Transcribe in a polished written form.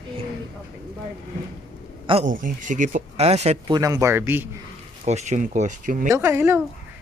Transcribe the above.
I-open Barbie. Ah, okay. Sige po. Ah, set po ng Barbie. Costume, costume. Hello ka, hello.